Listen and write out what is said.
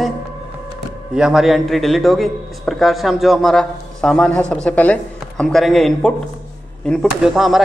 ये हमारी entry delete होगी। इस प्रकार से हम जो हमारा सामान है सबसे पहले हम करेंगे इनपुट। इनपुट जो था हमारा।